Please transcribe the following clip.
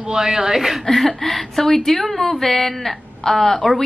Boy, like. So we do move in, or we